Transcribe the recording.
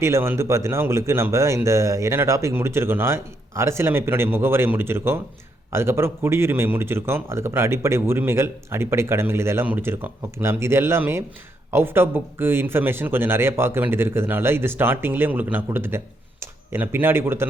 வந்து பார்த்தீங்கன்னா உங்களுக்கு நம்ம இந்த என்னென்ன டாபிக் முடிச்சிருக்கோம்னா, அரசியலமைப்பினுடைய முகவரை முடிச்சிருக்கோம், அதுக்கப்புறம் குடியுரிமை முடிச்சிருக்கோம், அதுக்கப்புறம் அடிப்படை உரிமைகள், அடிப்படை கடமைகள் இதெல்லாம் முடிச்சிருக்கோம். ஓகேங்களா? இது எல்லாமே out of book information கொஞ்சம் நிறைய பார்க்க வேண்டியது இருக்கிறதுனால இது ஸ்டார்டிங்லேயே உங்களுக்கு நான் கொடுத்துட்டேன். ஏன்னா பின்னாடி கொடுத்தேன்னா.